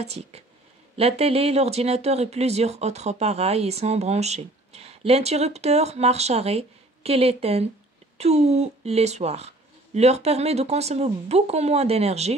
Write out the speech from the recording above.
La télé, l'ordinateur et plusieurs autres appareils y sont branchés. L'interrupteur marche arrêt qu'elle éteint tous les soirs leur permet de consommer beaucoup moins d'énergie.